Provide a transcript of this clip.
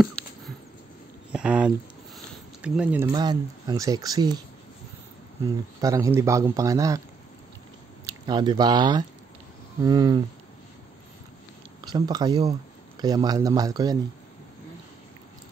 Yan. Tignan nyo naman, ang sexy. Parang hindi bagong panganak. Ah, di ba? Saan pa kayo? Kaya mahal na mahal ko yan eh.